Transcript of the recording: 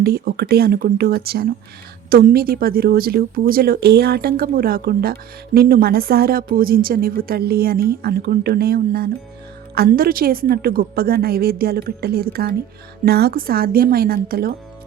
ఒకటే అనుకుంటూ వచ్చాను. 9-10 రోజులు పూజలో ఏ ఆటంకము రాకుండా నిన్ను మనసారా పూజించనివ్వు తల్లి అని అనుకుంటూనే ఉన్నాను. అందరూ చేసినట్టు గొప్పగా నైవేద్యాలు పెట్టలేదు, కానీ నాకు సాధ్యమైనంతలో.